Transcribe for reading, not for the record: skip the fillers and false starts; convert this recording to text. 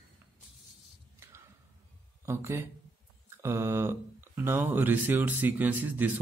Okay, now received sequence is this.